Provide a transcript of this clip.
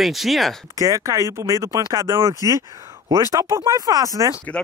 Tentinha quer cair pro meio do pancadão aqui. Hoje tá um pouco mais fácil, né? Porque da